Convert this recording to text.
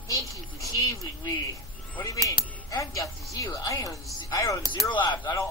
Thank you for saving me. What do you mean? I'm Dr. Zero. I own 0 lives. I don't.